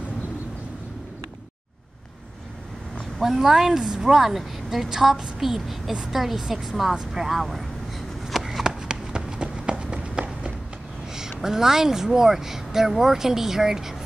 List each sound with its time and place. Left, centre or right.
3.2 s speech: centre
8.3 s run: centre
11.1 s speech: centre